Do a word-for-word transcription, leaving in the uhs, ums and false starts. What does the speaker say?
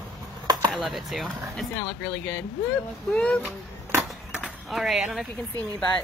I love it too. It's gonna look really good. Whoop, whoop. All right, I don't know if you can see me, but.